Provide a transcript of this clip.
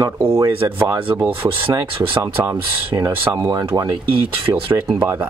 Not always advisable for snakes, because sometimes, you know, some won't want to eat, feel threatened by the